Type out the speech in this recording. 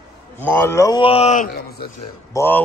مال الأول.